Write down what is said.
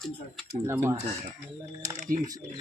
ನಮ್ಮ.